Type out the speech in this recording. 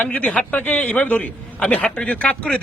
আমি যদি হাতটাকে এইভাবে ধরি, আমি হাতটাকে যদি কাত করে।